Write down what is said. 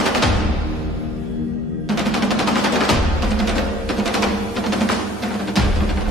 (no speech)